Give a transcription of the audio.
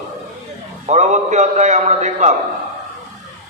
পরবর্তী অধ্যায়ে আমরা দেখলাম।